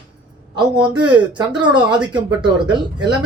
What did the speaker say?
அவங்க வந்து சந்திரனோட ஆதிக்கம் பெற்றவர்கள். எல்லாமே.